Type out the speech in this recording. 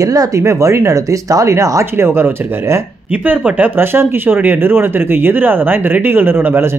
எல்லாத்தையுமே வழி நடத்தி ஸ்டாலினை ஆட்சியிலே உட்கார வச்சிருக்காரு. இப்பேற்பட்ட பிரசாந்த் கிஷோருடைய நிறுவனத்திற்கு எதிராக தான் இந்த ரெட்டிகள் நிறுவனம் வேலை.